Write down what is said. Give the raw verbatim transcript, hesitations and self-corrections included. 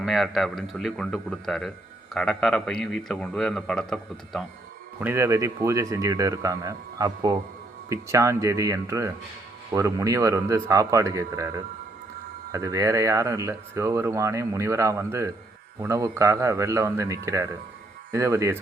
அம்மையார்ட்ட அப்படின்னு சொல்லி கொண்டு கொடுத்தாரு. கடைக்கார பையன் வீட்டில் கொண்டு போய் அந்த படத்தை கொடுத்துட்டான். புனிதவதி பூஜை செஞ்சுக்கிட்டு இருக்காங்க. அப்போது பிச்சாஞ்செதி என்று ஒரு முனிவர் வந்து சாப்பாடு கேட்குறாரு. அது வேற யாரும் இல்லை, சிவபெருமானே முனிவராக வந்து உணவுக்காக வெளில வந்து நிற்கிறாரு. புனிதவதியை.